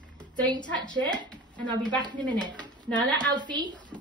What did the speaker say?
Don't touch it, and I'll be back in a minute. Nala, Alfie.